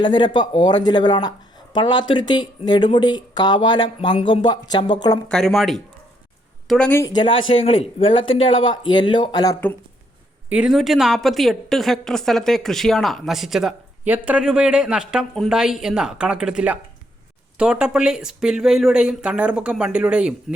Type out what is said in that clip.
ജലനിരപ്പ് ഓറഞ്ച് ലെവലാണ്. പള്ളാത്തുരുത്തി, നെടുമുടി, കാവാലം, മങ്കൊമ്പ്, ചമ്പക്കുളം, കരുമാടി തുടങ്ങി ജലാശയങ്ങളിൽ വെള്ളത്തിന്റെ അളവ് യെല്ലോ അലർട്ടും. 248 ഹെക്ടർ സ്ഥലത്തെ കൃഷിയാണ് നശിച്ചത്. എത്ര രൂപയുടെ നഷ്ടം ഉണ്ടായി എന്ന് കണക്കെടുത്തില്ല. തോട്ടപ്പള്ളി സ്പിൽവേയിലൂടെയും തണ്ണീർമുക്കം ബണ്ടിലൂടെയും.